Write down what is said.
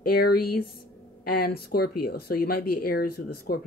Aries, and Scorpio. So you might be Aries with a Scorpio.